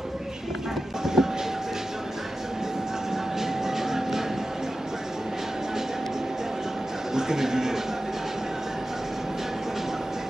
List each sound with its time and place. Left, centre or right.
1.0 s music: centre
3.3 s a sound: centre
7.2 s speech: centre